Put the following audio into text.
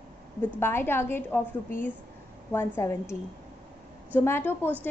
with buy target of rupees 170. Zomato posted